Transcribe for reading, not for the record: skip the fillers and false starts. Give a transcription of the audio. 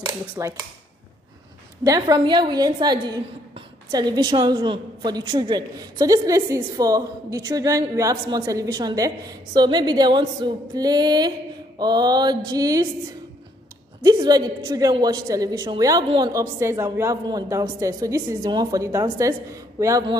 It looks like. Then from here we enter the television room for the children. So this place is for the children. We have small television there. So maybe they want to play or gist. This is where the children watch television. We have one upstairs and we have one downstairs. So this is the one for the downstairs. We have one.